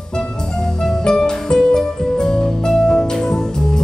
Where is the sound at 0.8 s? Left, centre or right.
Centre.